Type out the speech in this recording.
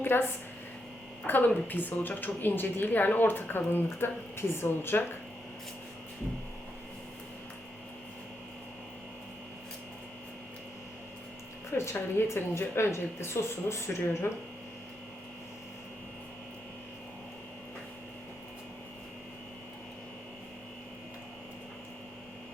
Biraz kalın bir pizza olacak. Çok ince değil, yani orta kalınlıkta pizza olacak. Fırçayla yeterince öncelikle sosunu sürüyorum.